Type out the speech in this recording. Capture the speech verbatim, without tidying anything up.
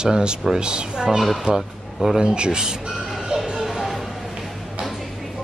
Sainsbury's family pack orange juice.